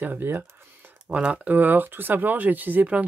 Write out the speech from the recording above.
Servir. Voilà. Alors tout simplement, j'ai utilisé plein de